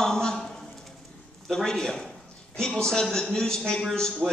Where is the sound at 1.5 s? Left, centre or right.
Centre.